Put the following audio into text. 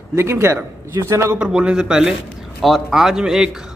लेकिन खैर, शिवसेना के ऊपर बोलने से पहले, और आज मैं एक